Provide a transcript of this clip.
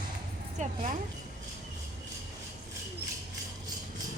చెప్పరా?